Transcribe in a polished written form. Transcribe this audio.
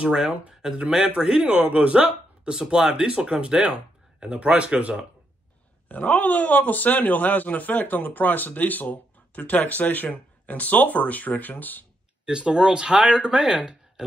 Around and the demand for heating oil goes up, the supply of diesel comes down and the price goes up. And although Uncle Samuel has an effect on the price of diesel through taxation and sulfur restrictions, it's the world's higher demand and